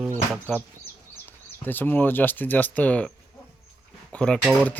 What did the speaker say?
शकतात. त्याच्यामुळं जास्तीत जास्त खुराकावरती.